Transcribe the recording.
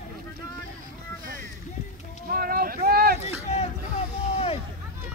Come on, open! Defense, come on, boys!